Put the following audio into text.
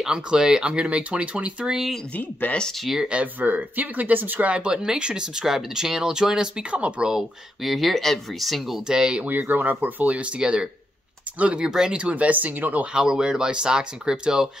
I'm Clay. I'm here to make 2023 the best year ever. If you haven't clicked that subscribe button, make sure to subscribe to the channel. Join us, become a bro. We are here every single day, and we are growing our portfolios together. Look, if you're brand new to investing, you don't know how or where to buy stocks and crypto,